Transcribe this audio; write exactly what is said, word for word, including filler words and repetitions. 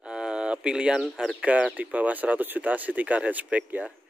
Uh, pilihan harga di bawah seratus juta city car hatchback ya.